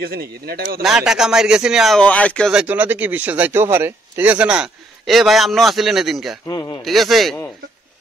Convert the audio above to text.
না টাকা মাইর গেছে নি, আজকে যাইতো না দেখি বিশ্বাস যাইতেও পারে, ঠিক আছে না? এ ভাই আপনিও আসছিলেন এদিনকে, ঠিক আছে?